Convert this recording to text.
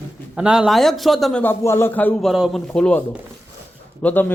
અને આ લાયક છો તમે બાપુ. આ લખાયું, બરાબર, મને ખોલવા દો. લો તમે.